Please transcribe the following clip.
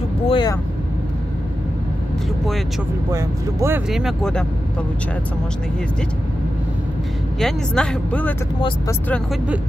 Любое время года, получается, можно ездить. Я не знаю, был этот мост построен, хоть бы.